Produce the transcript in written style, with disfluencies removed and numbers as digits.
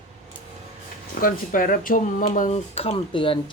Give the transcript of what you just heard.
ก่อนสิไปรับชมมาเมืองคำเตือน